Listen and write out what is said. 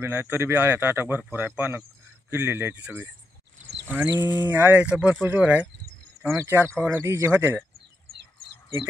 बी नाही, तरी बी आळ्याचा अटॅक भरपूर आहे, पानं किडलेली आहे ती सगळी. आणि आळ्याचा भरपूर जोर आहे, त्यामुळे चार फवारा इजी होते. एक.